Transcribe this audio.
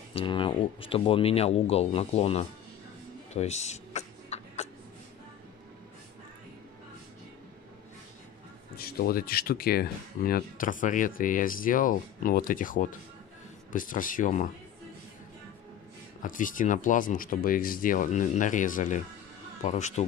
Чтобы он менял угол наклона. То есть, что вот эти штуки у меня трафареты я сделал, ну вот этих вот быстросъема, отвести на плазму, чтобы их сделали, нарезали пару штук.